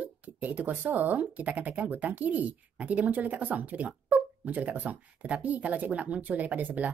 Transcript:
iaitu kosong, kita akan tekan butang kiri. Nanti dia muncul dekat kosong. Cuba tengok. Pup, muncul dekat kosong. Tetapi kalau cikgu nak muncul daripada sebelah